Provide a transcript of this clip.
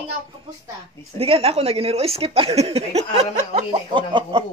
Nga kapusta. Di kan ako nag-iniro skip. Ay, maaram na, uni na ikaw na mag-uho.